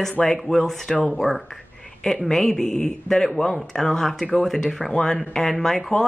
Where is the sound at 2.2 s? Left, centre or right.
Centre.